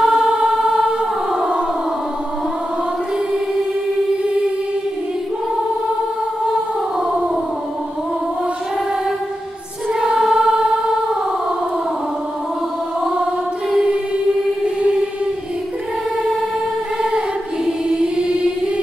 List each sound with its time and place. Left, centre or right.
0.0 s music: centre
0.6 s choir: centre
9.9 s choir: centre
14.8 s choir: right
17.6 s music: centre